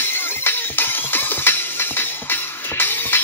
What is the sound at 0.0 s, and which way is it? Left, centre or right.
Music, left.